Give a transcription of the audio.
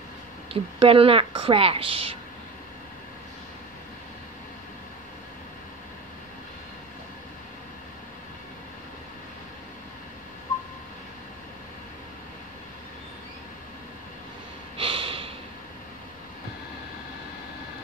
You better not crash.